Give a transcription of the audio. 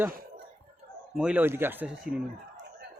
মহিলা ওইদিকে আসতেছে চিনি নিয়ে।